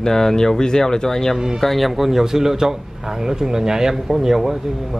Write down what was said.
Nhiều video để cho anh em, các anh em có nhiều sự lựa chọn. Hàng nói chung là nhà em cũng có nhiều quá chứ, nhưng mà.